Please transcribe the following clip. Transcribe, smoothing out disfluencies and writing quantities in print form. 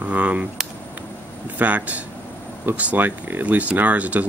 In fact, looks like, at least in ours, it doesn't